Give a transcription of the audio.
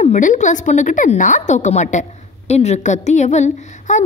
Middle class பொண்ணுகிட்ட நான் தோக்க மாட்டேன் என்று கத்தியவள்.